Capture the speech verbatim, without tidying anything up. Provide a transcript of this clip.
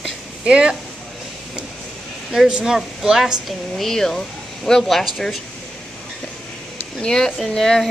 Yeah. There's more blasting wheel. Wheel blasters. Yeah, and now.